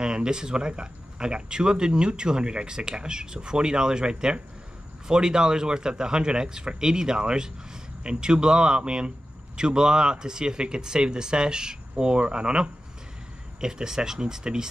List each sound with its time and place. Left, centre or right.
0.0 s speech: right